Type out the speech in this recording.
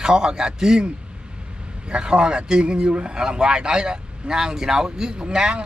Kho gà chiên, gà kho gà chiên cái nhiêu đó làm hoài tới đó, ngang gì nổi cũng ngán.